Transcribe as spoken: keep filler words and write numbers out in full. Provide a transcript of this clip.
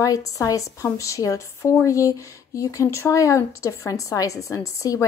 Right size pump shield for you. You can try out different sizes and see whether